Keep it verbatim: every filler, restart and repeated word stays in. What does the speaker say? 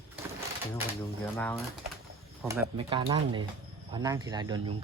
เห็นคนยุงเยอะมากนะ ผมแบบไม่กล้านั่งเลยพอนั่งทีไรโดนยุง